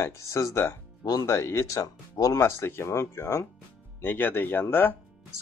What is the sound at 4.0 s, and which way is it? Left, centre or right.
Speech, left.